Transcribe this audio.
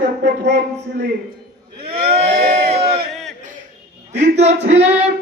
প্রথম স্লিপ, দ্বিতীয় স্লিপ।